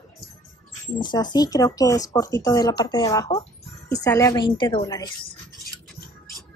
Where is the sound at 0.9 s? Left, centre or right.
Centre.